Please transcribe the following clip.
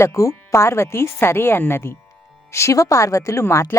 పార్వతి సరే అన్నది. శివపార్వతులు.